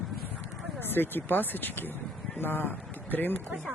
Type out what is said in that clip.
Святі пасочки на підтримку.